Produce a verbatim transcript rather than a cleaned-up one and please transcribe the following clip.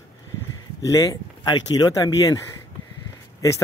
Le alquiló también esta.